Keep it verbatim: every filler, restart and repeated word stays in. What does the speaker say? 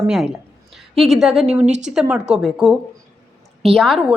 ಸಮಯ ಇಲ್ಲ. ಹೀಗಿದ್ದಾಗ ನೀವು ನಿಶ್ಚಿತ ಮಾಡ್ಕೋಬೇಕು ಯಾರು.